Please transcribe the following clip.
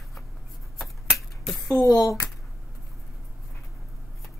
The Fool.